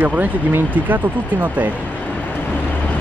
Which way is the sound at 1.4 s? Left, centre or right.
Right.